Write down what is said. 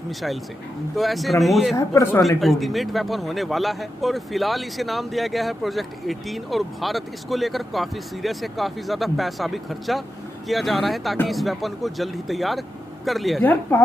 Missile से। तो ऐसे में ये बहुत ही अल्टीमेट वेपन होने वाला है और फिलहाल इसे नाम दिया गया है प्रोजेक्ट 18 और भारत इसको लेकर काफी सीरियस है, काफी ज्यादा पैसा भी खर्चा किया जा रहा है ताकि इस वेपन को जल्द ही तैयार कर लिया जाए।